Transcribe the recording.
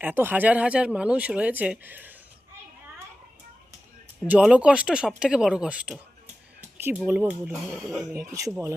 এত হাজার হাজার মানুষ রয়েছে, জলকষ্ট সব থেকে বড় কষ্ট। কি বলবো বলুন, এগুলো নিয়ে কিছু বলার।